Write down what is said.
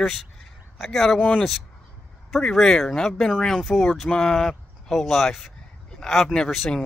I got a one that's pretty rare, and I've been around Fords my whole life, and I've never seen